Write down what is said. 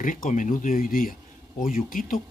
Rico menú de hoy día, olluquito